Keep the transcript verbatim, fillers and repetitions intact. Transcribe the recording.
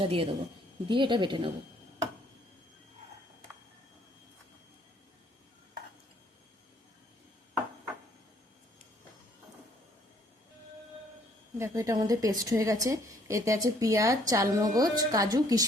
দিয়ে দেবো, দিয়ে এটা বেটে নেবো। দেখো এটা আমাদের পেস্ট হয়ে গেছে। এতে আছে পেঁয়াজ, চালমগজ, কাজু, কিশমিশ।